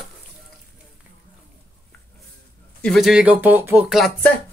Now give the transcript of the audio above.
I będzie biegał po klatce?